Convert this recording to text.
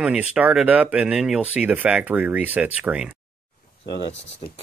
When you start it up, and then you'll see the factory reset screen. So that's the